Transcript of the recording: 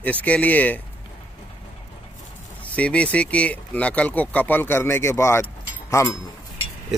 इसके लिए सीबीसी की नकल को कपल करने के बाद हम।